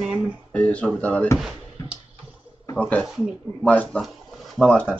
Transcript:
Ei se ole mitään väliä. Okei. Maistaa. Mä maistan.